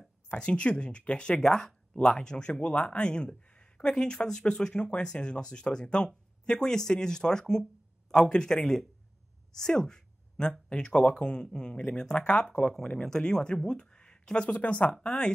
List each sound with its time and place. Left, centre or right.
0.3 s speech: left
9.6 s a sound: centre
10.7 s speech: centre